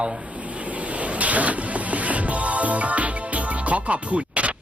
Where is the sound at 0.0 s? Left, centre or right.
Right.